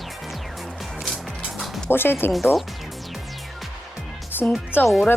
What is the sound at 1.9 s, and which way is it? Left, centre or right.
Speech, left.